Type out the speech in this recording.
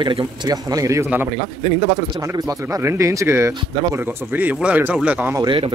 கிடைக்கும், சரியா? அதனால நீங்கள் ரீயூஸ் நல்லா பண்ணிக்கலாம். தென் இந்த box special 100 rupees box 2 இன்ச்சுக்கு தர்மாகோல் இருக்கும். ஸோ வெளியே எவ்வளோ அடிச்சாலும் உள்ள காமா ஒரே.